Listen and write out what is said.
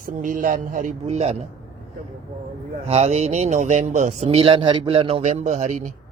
9 hari bulan. Hari ni November, 9 hari bulan November hari ni.